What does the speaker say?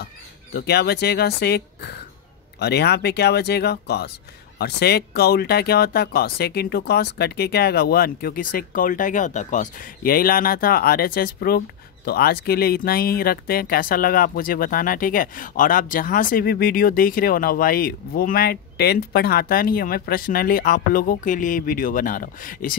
तो क्या बचेगा सेक, और यहाँ पे क्या बचेगा कॉस, और सेक का उल्टा क्या होता है cos, sec into cos cut के क्या आएगा 1, क्योंकि सेक का उल्टा क्या होता है कॉस। यही लाना था, RHS proved. तो आज के लिए इतना ही रखते हैं। कैसा लगा आप मुझे बताना, ठीक है। और आप जहाँ से भी वीडियो देख रहे हो ना भाई, वो मैं 10th पढ़ाता नहीं हूँ, मैं पर्सनली आप लोगों के लिए वीडियो बना रहा हूँ। इसी।